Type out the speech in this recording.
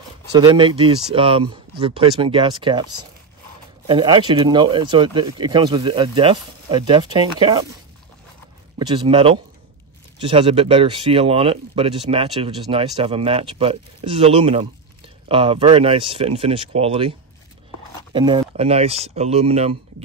So they make these replacement gas caps. And I actually didn't know, so it comes with a DEF tank cap, which is metal. Just has a bit better seal on it, but it just matches, which is nice to have a match. But this is aluminum. Very nice fit and finish quality. And then a nice aluminum.